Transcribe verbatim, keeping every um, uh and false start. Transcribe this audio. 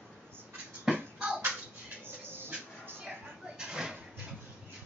Oh! Here, I'm going.